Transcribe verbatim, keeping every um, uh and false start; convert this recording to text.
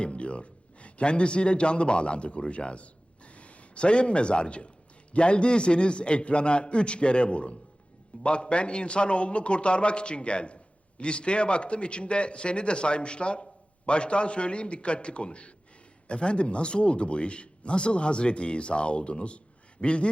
Diyor. Kendisiyle canlı bağlantı kuracağız. Sayın Mezarcı, geldiyseniz ekrana üç kere vurun. Bak ben insanoğlunu kurtarmak için geldim. Listeye baktım, içinde seni de saymışlar. Baştan söyleyeyim, dikkatli konuş. Efendim nasıl oldu bu iş? Nasıl Hazreti İsa oldunuz? Bildiğim